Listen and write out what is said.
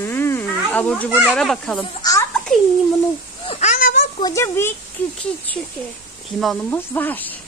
Abur cuburlara bakalım. Al bakayım limonu. Ama bak koca büyük küçük küçük. Limonumuz var.